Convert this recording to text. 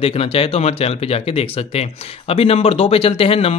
देखना चाहे तो हमारे चैनल पे जाके देख सकते हैं। अभी नंबर 2 पे चलते हैं।